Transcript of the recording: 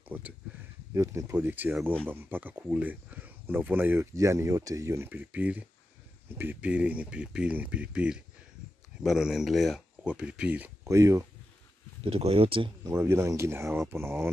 Kote yote ni project ya Gomba mpaka kule unavyoona hiyo kijani yote hiyo ni pilipili, ni pilipili, ni pilipili, ni pilipili, bado inaendelea kuwa pilipili. Kwa hiyo yote kwa yote, na kuna vijana wengine hawa hapo nawaona.